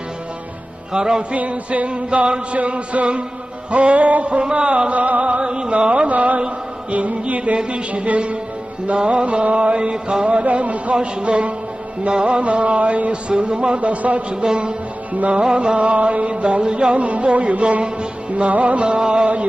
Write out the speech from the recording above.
Karanfilsin, darçınsın, hop nanay nanay, inci de dişlim, nanay, kalem kaşlım, nanay, sırmada saçlım, nanay, dalyan boylum, nanay.